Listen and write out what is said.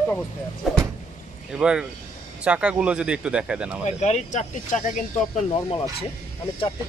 অবস্থায় আছে। এবার চাকাগুলো যদি একটু দেখায় দেন আমাদের। গাড়ির চারটি চাকা কিন্তু আপনার নর্মাল আছে। আমি চারটি